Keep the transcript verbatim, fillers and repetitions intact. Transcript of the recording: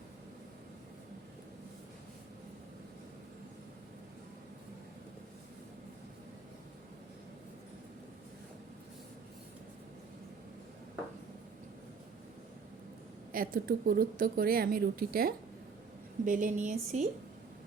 এতটুকু পুরুত্ব করে আমি রুটিটা বেলে নিয়েছি।